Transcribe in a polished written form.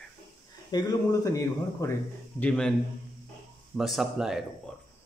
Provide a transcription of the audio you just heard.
এগুলো মূলত নির্ভর করে ডিম্যান্ড বা সাপ্লাইয়ের উপর।